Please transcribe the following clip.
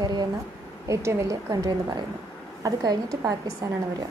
ചെയ്യുന്ന ഏറ്റവും വലിയ കൺട്രി എന്ന് പറയുന്നത്. അത് കഴിഞ്ഞിട്ട് പാകിസ്ഥാനാണ് വരിക.